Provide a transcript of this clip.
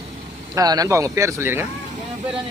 நண்பா, உங்கள் பேர் சொல்லிடுங்க. என் பேர் வந்து.